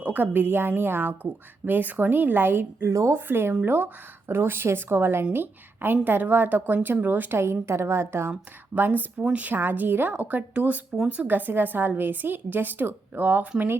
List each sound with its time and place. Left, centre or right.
0.0 s a woman's voice: right
2.9 s speech: right
3.2 s a woman's voice: right
3.5 s speech: right
4.3 s a woman's voice: right
8.3 s a woman's voice: right